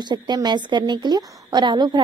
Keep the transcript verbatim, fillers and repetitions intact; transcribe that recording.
सकते हैं मैश करने के लिए। और आलू फ्राई।